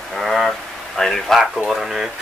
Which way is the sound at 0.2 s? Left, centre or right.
Centre.